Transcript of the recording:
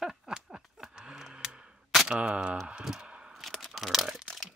All right.